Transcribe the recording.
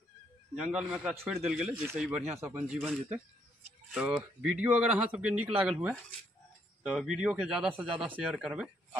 जंगलमे एकरा छोड़ि देल गेलै जाहिसँ ई बढ़िआँसँ अपन जीवन जीतै। तऽ वीडियो अगर अहाँ सबके नीक लागल हुए तऽ वीडियोके ज़्यादासँ ज़्यादा शेयर करबै।